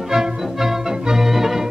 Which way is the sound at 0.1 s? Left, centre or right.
Centre.